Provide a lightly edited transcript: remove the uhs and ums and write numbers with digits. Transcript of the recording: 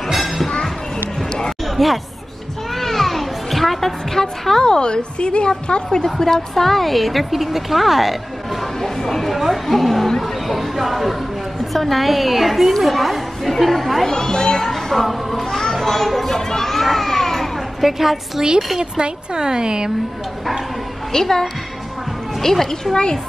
Yes. Cat, that's cat's house. See, they have cat food, the food outside. They're feeding the cat. It's so nice. They're feeding the cat? They're feeding the cat? Their cat's sleeping. It's nighttime. Ava, Ava, eat your rice.